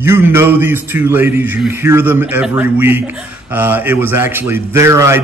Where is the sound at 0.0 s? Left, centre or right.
Centre.